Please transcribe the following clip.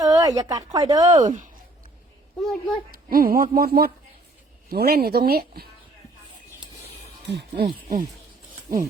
เอ้ยอย่ากัดค่อยเด้อ หมดหมด อืมหมดหมดหมด หนูเล่นอยู่ตรงนี้ อืมอืมอืมอืม